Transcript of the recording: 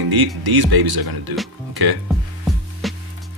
These babies are gonna do, okay?